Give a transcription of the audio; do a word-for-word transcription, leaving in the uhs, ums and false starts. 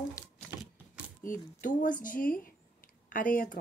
E duas de areia grossa.